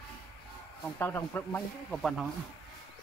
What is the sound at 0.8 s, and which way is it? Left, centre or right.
Speech, centre.